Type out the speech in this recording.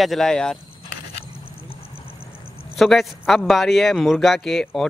जलाया यार। So guys अब बारी है मुर्गा के और।